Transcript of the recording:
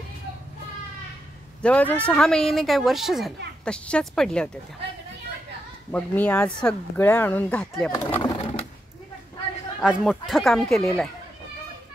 जवळजवळ 6 महिने काय वर्ष झालं तशाच पडल्या होत्या त्या. मग मी आज सगळ्या आणून घातल्या बघा. आज मोठं काम केलेलं आहे.